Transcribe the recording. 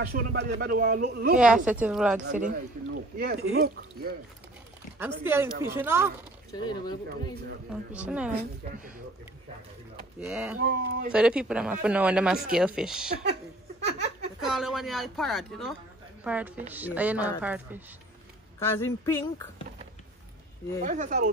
Show nobody, nobody want look, look. Yeah, I said to the vlog city. Yes, look. Yeah. I'm scaling fish, you know? Yeah. So the people that have to know when they must scale fish. They call it one year parrot, you know? Parrot fish. Yeah, oh, you know parrot fish. Cause in pink. Yeah.